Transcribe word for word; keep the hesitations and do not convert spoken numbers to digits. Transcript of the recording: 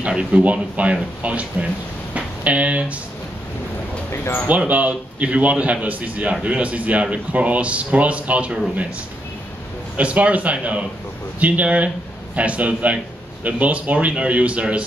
If you want to find a college friend. And what about if you want to have a C C R? Do you know C C R, the cross cross cultural romance? As far as I know, Tinder has the, like the most foreigner users.